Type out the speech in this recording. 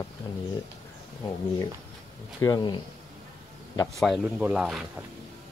อันนี้โอ้มี เครื่อง ดับไฟรุ่นโบราณเลยครับ